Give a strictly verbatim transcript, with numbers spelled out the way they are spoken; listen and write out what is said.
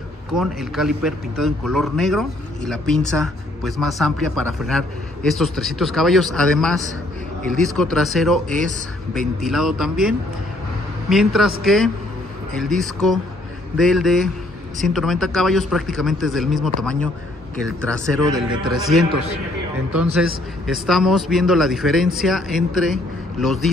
con el caliper pintado en color negro y la pinza pues más amplia para frenar estos trescientos caballos. Además, el disco trasero es ventilado también, mientras que el disco del de ciento noventa caballos prácticamente es del mismo tamaño que el trasero del de trescientos. Entonces estamos viendo la diferencia entre los discos.